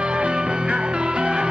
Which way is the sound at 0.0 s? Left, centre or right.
Right.